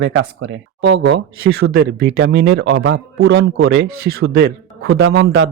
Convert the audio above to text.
কাজ করে। পগ শিশুদের ভিটামিনের অভাব পূরণ করে শিশুদের ক্ষুধামন্দা।